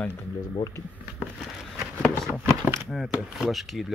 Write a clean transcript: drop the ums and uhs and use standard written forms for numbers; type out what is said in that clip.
Для сборки кресла. Это флажки для.